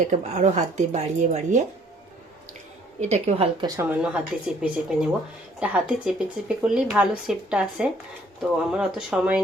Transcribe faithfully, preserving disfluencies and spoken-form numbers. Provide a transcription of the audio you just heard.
এটাকে আরও হাত দিয়ে বাড়িয়ে বাড়িয়ে এটাকেও হালকা সামান্য হাতে চেপে চেপে নেব। এটা হাতে চেপে চেপে করলেই ভালো শেপটা আসে। তো আমার অত সময়।